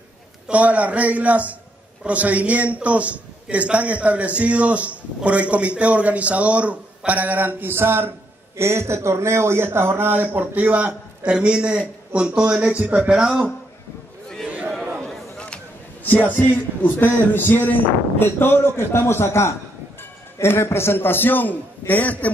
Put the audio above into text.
Todas las reglas, procedimientos que están establecidos por el comité organizador para garantizar que este torneo y esta jornada deportiva termine con todo el éxito esperado. Si así ustedes lo hicieren, de todo lo que estamos acá, en representación de este